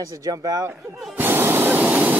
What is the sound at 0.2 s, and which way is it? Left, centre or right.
Speech, right.